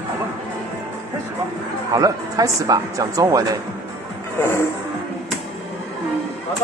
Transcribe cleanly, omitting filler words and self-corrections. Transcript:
好了，开始吧。好了，开始吧，讲中文呢。